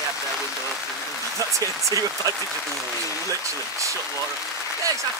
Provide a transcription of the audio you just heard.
Had their window open, that TNT were back, just literally shut water. Yeah, exactly.